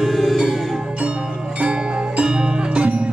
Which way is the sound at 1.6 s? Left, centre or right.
Right.